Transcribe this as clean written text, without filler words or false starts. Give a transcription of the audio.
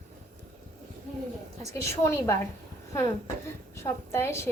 আজকে শনিবার, হ্যাঁ, সপ্তাহে।